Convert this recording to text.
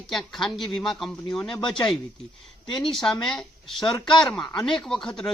ક્યાંક ખાનગી વીમા કંપનીઓને બચાવી હતી. તેની સામે સરકારમાં અનેક વખત.